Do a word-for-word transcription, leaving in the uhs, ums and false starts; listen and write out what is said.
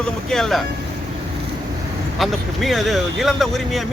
முக்கியம் இல்லை. அந்த மீ- இது இழந்த உரிமையை.